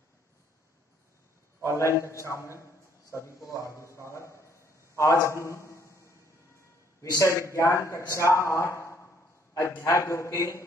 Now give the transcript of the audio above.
Online कक्षा में सभी को हार्दिक स्वागत। आज हम विषय विज्ञान कक्षा 8 अध्याय 2 के।